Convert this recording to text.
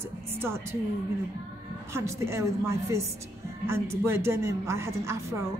Start to, you know, punch the air with my fist and wear denim. I had an afro.